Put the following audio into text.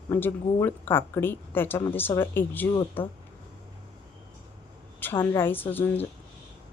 म्हणजे गूळ, काकडी त्याच्यामध्ये सगळं एकजीव होतं. छान राईस अजून.